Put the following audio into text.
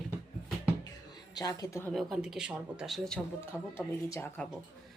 চা খেতে হবে ওখান থেকে, শরবত আসলে শরবত খাবো, তবে গিয়ে চা খাবো।